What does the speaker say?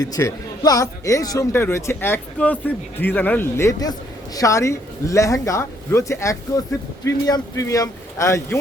দিচ্ছে। প্লাস এই শোরুমটায় রয়েছে exclusive designer latest sari, lehenga রয়েছে, exclusive premium premium.